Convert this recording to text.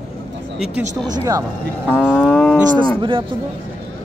Ikkinchi tug'ishigami? Nechta sut beryapti bu?